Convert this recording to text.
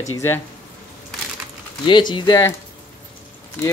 चीज़ है, ये चीज़ है, ये।